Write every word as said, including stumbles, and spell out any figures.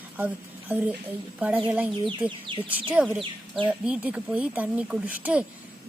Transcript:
அவர் அவர் படகெல்லாம் இழுத்து வச்சுட்டு அவர் வீட்டுக்கு போய் தண்ணி குடிச்சிட்டு.